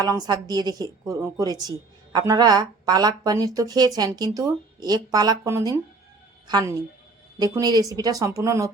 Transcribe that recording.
পালং শাক দিয়ে দেখে করেছি। আপনারা পালাক পানির তো খেয়েছেন, কিন্তু এক পালাক কোনো দিন খাননি। দেখুন, এই রেসিপিটা সম্পূর্ণ।